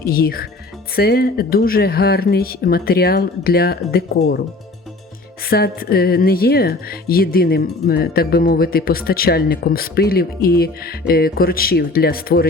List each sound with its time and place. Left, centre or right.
0.0 s speech: left
5.5 s speech: left